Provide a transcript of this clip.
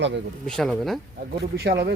হবে গরু। বিশাল হবে না? আর গরু বিশাল হবে।